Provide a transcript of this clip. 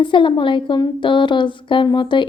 আসসালামু আলাইকুম। তো রোজকার মতো।